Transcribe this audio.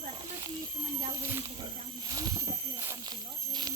Berarti masih hitungan jauh dari Gedang 38 kilo dari.